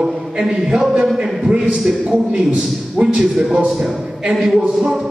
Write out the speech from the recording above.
And he helped them embrace the good news, which is the gospel. And he was not